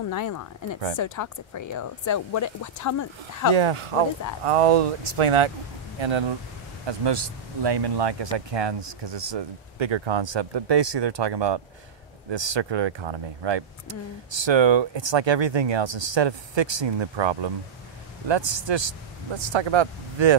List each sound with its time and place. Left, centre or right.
0.1 s speech: left
3.5 s speech: right